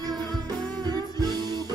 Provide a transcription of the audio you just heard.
It's you.